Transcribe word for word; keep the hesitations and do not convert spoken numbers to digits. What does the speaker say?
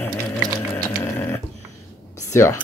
Все.